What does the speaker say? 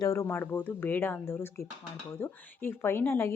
ಇರೋರು ಮಾಡ್ಬೋದು, ಬೇಡ ಅಂದವರು ಸ್ಕಿಪ್ ಮಾಡ್ಬೋದು. ಈಗ ಫೈನಲಾಗಿ.